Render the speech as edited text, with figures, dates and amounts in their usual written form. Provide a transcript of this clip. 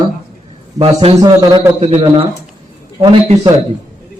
বা সেন্সরও তারা করতে দিবে না, অনেক কিছু আর কি।